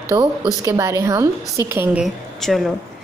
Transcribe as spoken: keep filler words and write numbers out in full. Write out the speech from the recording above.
तो उसके बारे हम सीखेंगे। चलो।